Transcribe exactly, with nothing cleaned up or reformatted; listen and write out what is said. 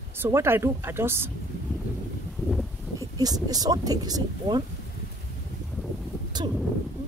So what I do, I just, it's, it's so thick, you see, one, two.